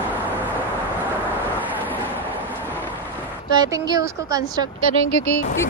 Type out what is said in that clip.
तो I think ये उसको कंस्ट्रक्ट कर रहे हैं क्योंकि